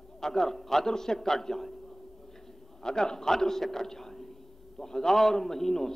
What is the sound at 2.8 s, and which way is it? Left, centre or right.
A man's voice, left.